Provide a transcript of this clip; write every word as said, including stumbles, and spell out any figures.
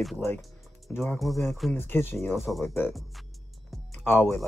Be like, Joe, come over here and clean this kitchen, you know, stuff like that. Always like.